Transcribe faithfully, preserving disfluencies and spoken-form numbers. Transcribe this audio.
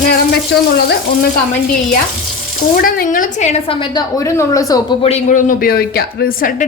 നിറം വെച്ചോ എന്നുള്ളത് ഒന്ന് കമൻറ്റ് ചെയ്യുക. കൂടെ നിങ്ങൾ ചെയ്യണ സമയത്ത് ഒരു നുള്ളു സോപ്പ് പൊടിയും കൂടെ ഒന്ന് ഉപയോഗിക്കുക. റിസൾട്ട്.